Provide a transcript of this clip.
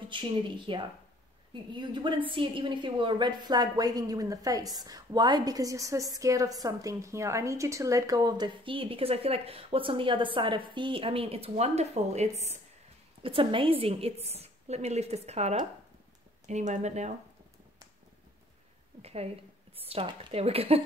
Opportunity here. You wouldn't see it even if it were a red flag waving you in the face. Why? Because you're so scared of something here. I need you to let go of the fear, because I feel like what's on the other side of fear, I mean, it's wonderful. It's amazing. Let me lift this card up any moment now. Okay, it's stuck. There we go.